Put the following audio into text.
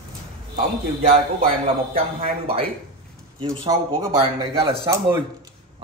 Tổng chiều dài của bàn là 127, chiều sâu của cái bàn này ra là 60.